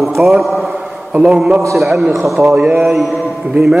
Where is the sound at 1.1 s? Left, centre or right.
Right.